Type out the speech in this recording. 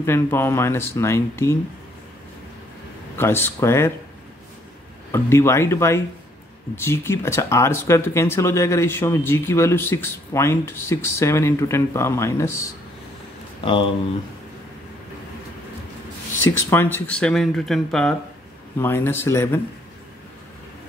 10 power minus 19 का square और divide by जी की, अच्छा आर स्क्वायर तो कैंसिल हो जाएगा रेशियो में, जी की value 6.67 into 10 power minus 6.67 into 10 power minus 11।